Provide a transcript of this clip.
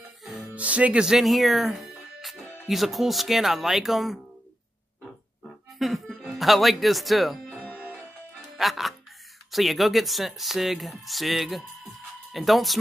Sig is in here. He's a cool skin. I like him. I like this too. So yeah, go get Sig. And don't